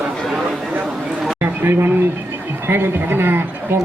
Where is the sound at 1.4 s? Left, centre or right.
Right.